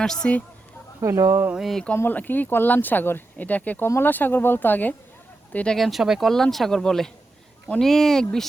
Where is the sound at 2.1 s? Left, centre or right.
Left.